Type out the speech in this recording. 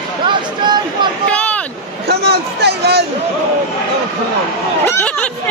Go on! Come on, Stephen! Oh, come on.